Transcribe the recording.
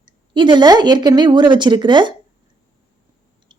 இதில் ஏற்கனவே ஊற வச்சிருக்கிற